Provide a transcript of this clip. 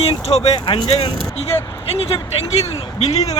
엔진톱의 안전은 이게 엔진톱이 땡기든 밀리든.